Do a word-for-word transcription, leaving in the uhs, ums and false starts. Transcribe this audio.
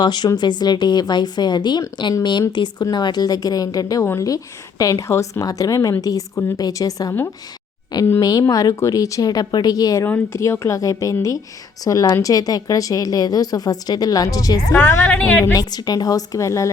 Washroom facility, wifi అది. And మేము తీసుకున్న వాటి దగ్గర ఏంటంటే only tent house మాత్రమే మేము తీసుకుని పే చేసాము. అండ్ మేము అరకు రీచ్ అయ్యేటప్పటికి around three ఓ clock అయిపోయింది. సో లంచ్ అయితే ఎక్కడ చేయలేదు. సో ఫస్ట్ అయితే లంచ్ చేసి and next tent హౌస్కి వెళ్ళాలి.